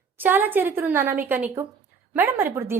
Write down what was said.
చాలా చరిత్ర ఉంది అనామిక నీకు. మేడం మరి ఇప్పుడు దీని